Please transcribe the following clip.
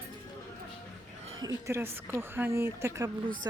I teraz, kochani, taka bluza.